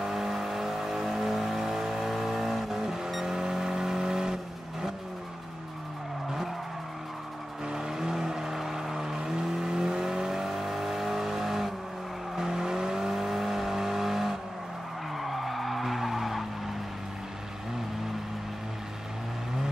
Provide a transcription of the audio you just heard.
(no speech)